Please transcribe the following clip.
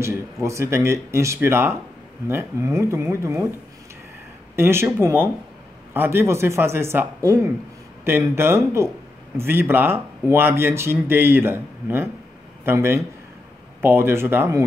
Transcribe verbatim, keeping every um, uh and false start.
Você tem que inspirar, né? Muito, muito, muito. Enche o pulmão até você fazer essa um, tentando vibrar o ambiente inteiro, né? Também pode ajudar muito.